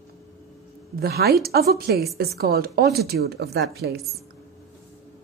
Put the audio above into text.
The height of a place is called altitude of that place.